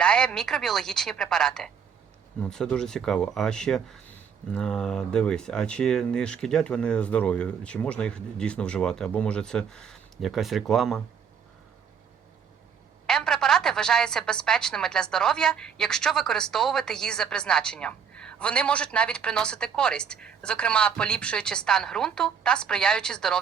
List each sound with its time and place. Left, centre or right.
0.0 s a woman's voice: centre
13.1 s a woman's voice: centre